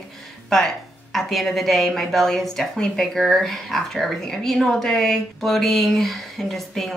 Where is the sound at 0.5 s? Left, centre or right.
Centre.